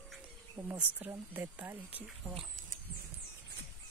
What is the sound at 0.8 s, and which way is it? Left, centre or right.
Speech, right.